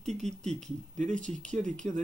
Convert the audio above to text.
Tiki tiki, derecha, izquierda, izquierda.